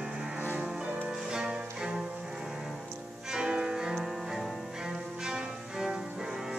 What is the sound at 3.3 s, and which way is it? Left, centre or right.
Music, centre.